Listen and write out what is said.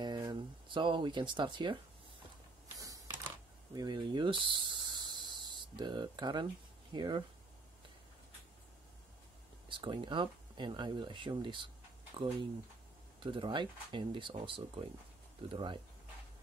And so we can start here. We will use the current here is going up, and I will assume this going to the right and this also going to the right.